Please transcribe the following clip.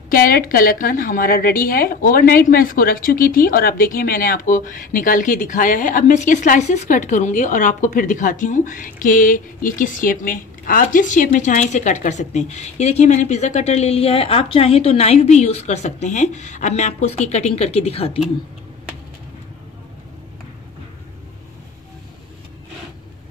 Carat कलाकंद हमारा ready है। Overnight मैं इसको रख चुकी थी और अब देखिए मैंने आपको निकाल के दिखाया है। अब मैं इसके स्लाइसेस कट करूंगी और आपको फिर दिखाती हूँ कि ये किस शेप में, आप जिस शेप में चाहें इसे कट कर सकते हैं। ये देखिए मैंने पिज़्ज़ा कटर ले लिया है, आप चाहें तो नाइफ भी यूज़ कर सकते हैं। अब मैं आपको इसकी कटिंग करके दिखाती हूँ।